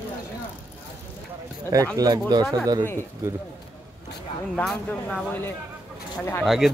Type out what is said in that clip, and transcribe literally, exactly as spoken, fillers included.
এক লাখ দশ হাজার ওইটুকু গরু। দাম টাম না বললে আগে।